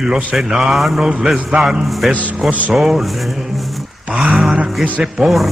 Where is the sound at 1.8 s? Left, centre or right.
Centre.